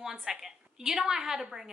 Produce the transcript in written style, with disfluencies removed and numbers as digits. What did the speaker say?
One second. You know I had to bring